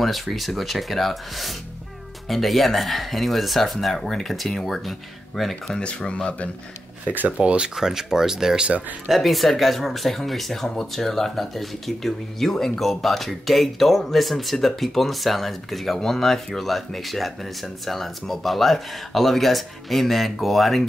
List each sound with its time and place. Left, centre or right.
0.0 s speech: centre
5.8 s speech: left
7.1 s speech: right
7.3 s speech: centre
8.6 s speech: right
9.1 s speech: centre